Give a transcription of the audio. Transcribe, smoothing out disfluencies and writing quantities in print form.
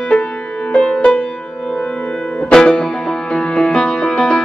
(no speech)